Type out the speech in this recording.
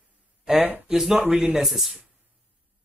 It's not really necessary.